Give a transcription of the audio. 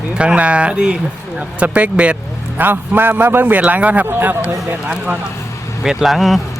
ข้างหน้า ก็ดี สเปคเบสเอามาเบิ้งเบสหลังก่อนครับ ครับเดินเด็ดหลังก่อน เบสหลัง